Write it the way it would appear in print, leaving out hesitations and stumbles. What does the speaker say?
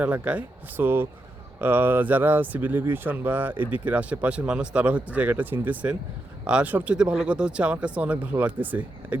এলাকায়। সো যারা civil aviation বা এদিকের আশেপাশের মানুষ তারা হয়তো জায়গাটা চিনতেছেন। আর সবচেয়ে ভালো কথা হচ্ছে আমার কাছে অনেক ভালো লাগতেছে।